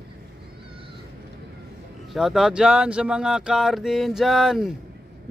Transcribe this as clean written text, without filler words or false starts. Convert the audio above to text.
Shout out dyan sa mga ka-RDN dyan.